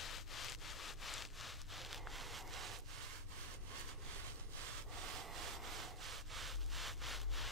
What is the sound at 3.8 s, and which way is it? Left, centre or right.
Rub, right.